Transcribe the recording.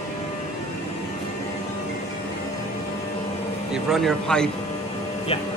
You've run your pipe. Yeah.